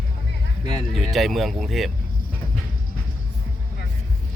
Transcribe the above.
แม่น อยู่ใจเมืองกรุงเทพ